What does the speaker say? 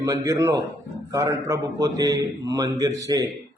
મંદિરનો, કારણ પ્રભુ પોતે મંદિર છે.